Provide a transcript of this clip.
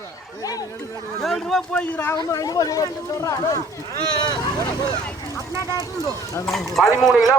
7 ரூபா போய்க்கிறா, 5 ரூபா. 13 கிலோ.